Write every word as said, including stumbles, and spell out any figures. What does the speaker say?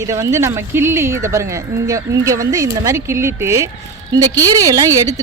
இதை வந்து நம்ம கிள்ளி, இதை பாருங்க, இங்கே இங்கே வந்து இந்த மாதிரி கிள்ளிட்டு இந்த கீரையெல்லாம் எடுத்து.